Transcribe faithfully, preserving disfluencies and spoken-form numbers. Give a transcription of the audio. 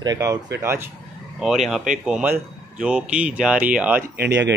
तरह का आउटफिट आज। और यहाँ पे कोमल जो कि जा रही है आज इंडिया गेट।